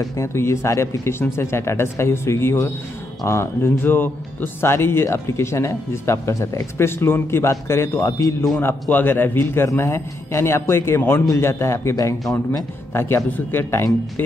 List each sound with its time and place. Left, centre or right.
0.0 s speech: left
3.8 s a man's voice: left
11.2 s speech: left
12.9 s speech: left